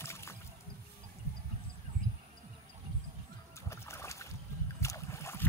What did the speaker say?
(no speech)